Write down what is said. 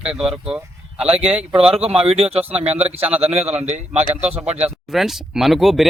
ఇంతవరకు. అలాగే ఇప్పటి వరకు మా వీడియో చూస్తున్న మీ అందరికీ చాలా ధన్యవాదాలు అండి. మాకు ఎంతో సపోర్ట్ చేస్తున్నారు ఫ్రెండ్స్. మనకు బిర్యానీ.